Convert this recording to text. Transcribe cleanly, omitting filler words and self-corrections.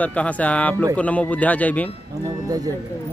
Sir कहाँ से आए आप लोग को? नमो बुद्धाय, जय भीम। नमो बुद्धाय, जय भीम।